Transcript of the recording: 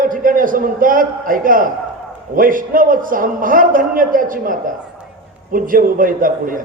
ठिकाणी असं म्हणतात, ऐका, वैष्णव चांभार धन्य त्याची माता, पूज्य उभयता पुढे.